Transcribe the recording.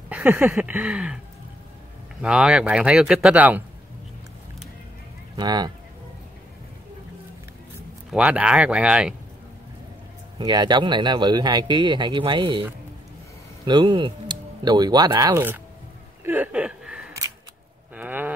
Đó, các bạn thấy có kích thích không? Nè. Quá đã các bạn ơi. Gà trống này nó bự 2 kg, 2 kg mấy gì. Nướng đùi quá đã luôn. Đó.